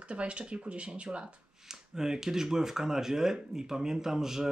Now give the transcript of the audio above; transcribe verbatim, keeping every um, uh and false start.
Perspektywa jeszcze kilkudziesięciu lat. Kiedyś byłem w Kanadzie i pamiętam, że